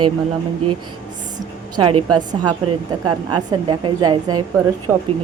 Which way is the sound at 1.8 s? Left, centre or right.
Right.